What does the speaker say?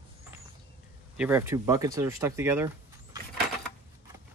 Do you ever have two buckets that are stuck together?